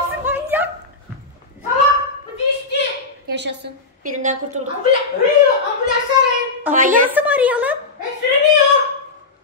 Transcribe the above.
Manyak. Salak bu düştü. Yaşasın. Birinden kurtulduk. Ambulans ölüyor. Ambulans arayın. Ambulansı mı arayalım? Ben sürünüyor.